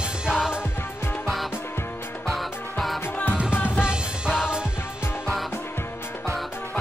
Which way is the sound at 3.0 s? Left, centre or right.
Left.